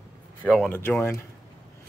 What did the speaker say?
If y'all want to join.